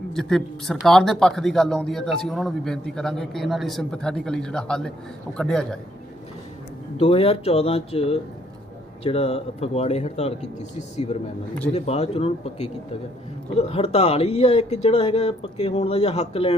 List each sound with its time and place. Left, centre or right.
0.1 s speech: centre
7.0 s speech: left